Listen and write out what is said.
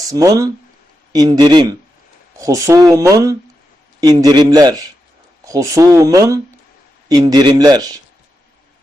Hasmun indirim. Husumun indirimler. Husumun indirimler.